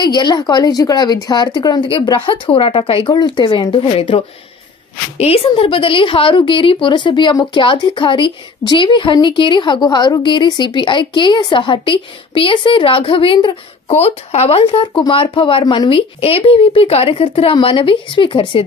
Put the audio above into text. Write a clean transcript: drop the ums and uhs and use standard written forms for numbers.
ಎಲ್ಲ ಕಾಲೇಜುಗಳ ವಿದ್ಯಾರ್ಥಿಗಳೊಂದಿಗೆ ಬೃಹತ್ ಹೋರಾಟ ಕೈಗೊಳ್ಳುತ್ತೇವೆ ಎಂದು ಹೇಳಿದರು. ಈ ಸಂದರ್ಭದಲ್ಲಿ ಹಾರುಗೇರಿ ಪುರಸಭೆಯ ಮುಖ್ಯಾಧಿಕಾರಿ ಜಿವಿ ಹನ್ನಿಕೇರಿ ಹಾಗೂ Harugeri CPI KS Hatti, PSI Raghavendra Koth, Havaldar Kumar Pawar ಮನವಿ, ಎಬಿವಿಪಿ ಕಾರ್ಯಕರ್ತರ ಮನವಿ ಸ್ವೀಕರಿಸಿದರು.